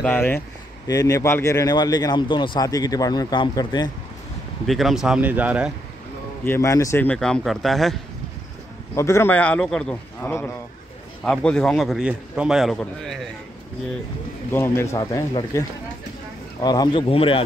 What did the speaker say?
रहे हैं। ये नेपाल के रहने वाले, लेकिन हम दोनों साथ ही के डिपार्टमेंट में काम करते हैं। विक्रम सामने जा रहा है, ये मैंने शेख में काम करता है। और विक्रम भाई हेलो कर दो, हेलो कर दो, आपको दिखाऊंगा फिर। ये टॉम भाई हेलो कर दो। ये दोनों मेरे साथ हैं लड़के, और हम जो घूम रहे हैं आज।